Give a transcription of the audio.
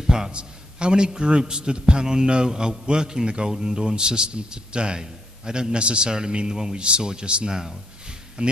Parts. How many groups do the panel know are working the Golden Dawn system today? I don't necessarily mean the one we saw just now. And the